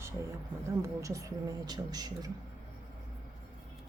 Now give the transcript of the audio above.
Şey yapmadan bolca sürmeye çalışıyorum.